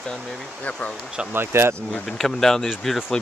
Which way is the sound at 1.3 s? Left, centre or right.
Right.